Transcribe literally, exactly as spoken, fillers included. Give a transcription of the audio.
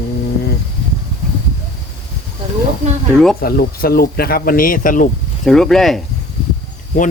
ม สรุปเนาะค่ะ สรุป สรุปสรุปนะครับ วันนี้สรุป สรุปเลย งวด